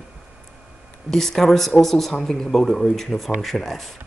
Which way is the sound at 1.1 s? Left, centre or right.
Centre.